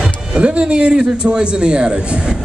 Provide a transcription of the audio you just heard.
Living in the 80s or Toys in the Attic?